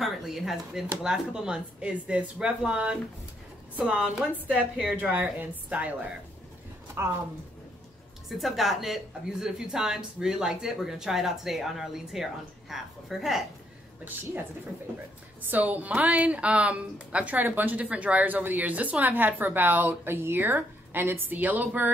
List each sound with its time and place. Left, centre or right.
0.0 s a woman's voice: centre
8.3 s a woman's voice: centre
15.5 s a woman's voice: right